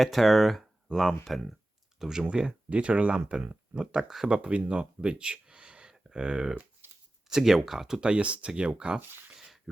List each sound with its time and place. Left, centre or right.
0.0 s speech: centre
2.3 s speech: right
3.9 s speech: centre
4.3 s speech: right
6.8 s shuffling cards: right
7.3 s speech: centre
8.1 s speech: right
9.3 s a sound: centre